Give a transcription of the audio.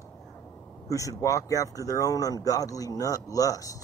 Who should walk after their own ungodly lusts.